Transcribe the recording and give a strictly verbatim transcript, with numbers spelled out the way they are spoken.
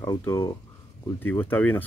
Autocultivo. Está bien.